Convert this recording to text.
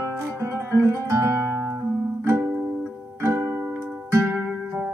(no speech)